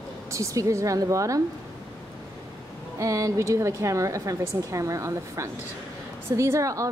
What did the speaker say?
Two speakers around the bottom. And we do have a camera, a front-facing camera on the front. So these are all